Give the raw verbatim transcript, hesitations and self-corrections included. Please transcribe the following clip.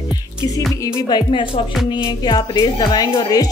किसी भी EV bike में ऐसा ऑप्शन नहीं है कि आप रेस दबाएंगे और रेस।